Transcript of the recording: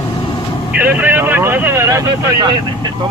Que no traiga otra cosa, ¿verdad? Todo está bien.